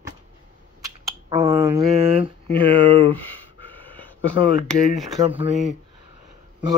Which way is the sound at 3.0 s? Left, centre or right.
Left.